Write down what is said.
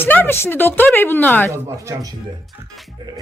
Mi şimdi doktor bey bunlar? Biraz bakacağım şimdi.